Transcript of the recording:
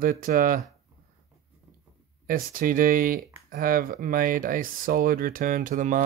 That STD have made a solid return to the market.